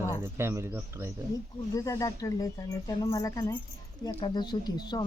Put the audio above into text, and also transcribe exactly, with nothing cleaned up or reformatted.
Family doctor आहे. ही कुर्डूचा doctor लय चांगला. त्यानं मला का नाही एकादश होती सोम.